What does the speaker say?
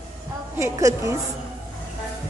Hit cookies.